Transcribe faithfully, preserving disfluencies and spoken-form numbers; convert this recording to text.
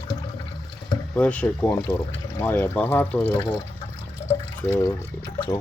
Перший контур має багато його цього.